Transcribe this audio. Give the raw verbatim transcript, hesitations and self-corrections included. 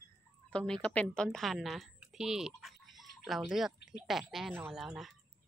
ตรงนี้ก็เป็นต้นพันธุ์นะ ที่ เราเลือกที่แตกแน่นอนแล้วนะ